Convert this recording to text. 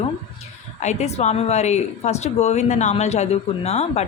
అయితే స్వామివారి ఫస్ట్ గోవింద నామాలు చదువుకున్నా.